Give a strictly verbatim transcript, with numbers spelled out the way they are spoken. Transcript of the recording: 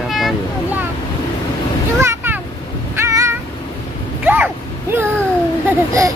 Apa ya? Buatan aku.